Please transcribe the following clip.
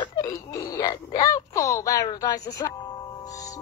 Paradise.